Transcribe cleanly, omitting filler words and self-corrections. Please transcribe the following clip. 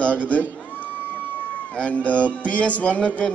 ஆகுது. அண்ட் PS1க்கு.